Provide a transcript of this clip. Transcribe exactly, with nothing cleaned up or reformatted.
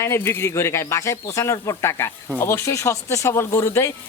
বিক্রি করে খাই, বাসায় পৌঁছানোর পর টাকা। অবশ্যই সস্তা সবল গরু দেয়।